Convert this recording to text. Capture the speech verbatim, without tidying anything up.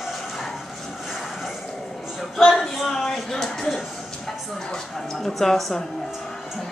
Plus, you already got this. Excellent work, Padawan. That's awesome.